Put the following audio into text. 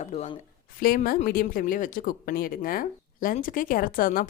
சாப்பிடுவாங்க. ஃப்ளேமை மீடியம் ஃப்ளேம்லேயே வச்சு குக் பண்ணி எடுங்க. லஞ்சுக்கு கேரட் சாதம் தான்.